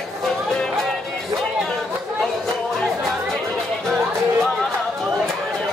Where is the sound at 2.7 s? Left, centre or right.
Centre.